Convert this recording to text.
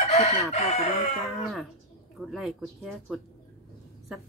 คลิปหน้าพ้อกันใหม่จ้า กดไลค์ กดแชร์ กดซับ